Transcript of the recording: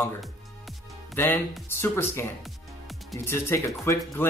Then SuperScan. You just take a quick